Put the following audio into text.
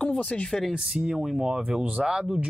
Como você diferencia um imóvel usado de